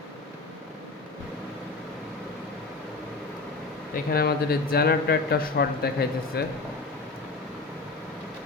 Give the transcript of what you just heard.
এখানে আমাদের এই জেনারেটরটা শর্ট দেখাইতেছে।